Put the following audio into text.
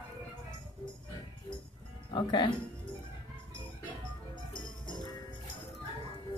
Okay.